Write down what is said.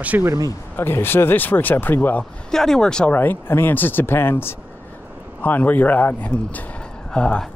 I'll show you what I mean. Okay, so this works out pretty well. The audio works all right. I mean, it just depends on where you're at and